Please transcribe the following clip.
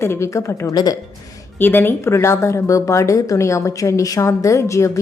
தெரிவிக்கப்பட்டுள்ளது. இதனை பொருளாதார மேம்பாடு துணை அமைச்சர் நிஷாந்த் ஜெ.